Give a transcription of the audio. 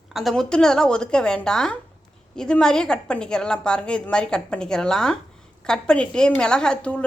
அந்த முத்துனதெல்லாம் ஒதுக்க வேண்டாம். இது மாதிரியே கட் பண்ணிக்கிறலாம். பாருங்கள், இது மாதிரி கட் பண்ணிக்கிறலாம். கட் பண்ணிவிட்டு மிளகாய் தூள்.